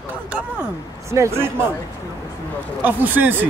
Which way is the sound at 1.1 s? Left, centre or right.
Right.